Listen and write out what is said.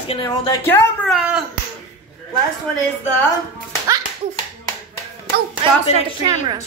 Gonna hold the camera. Last one is the Ah, oof. Oh, I almost dropped the camera.